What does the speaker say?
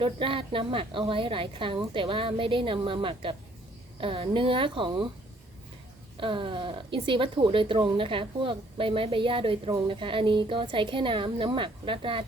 ราดน้ำหมักเอาไว้หลายครั้ง แต่ว่าไม่ได้นำมาหมักกับ เนื้อของ อินทรีย์วัตถุโดยตรงนะคะ พวกใบไม้ใบหญ้าโดยตรงนะคะ อันนี้ก็ใช้แค่น้ำหมักราด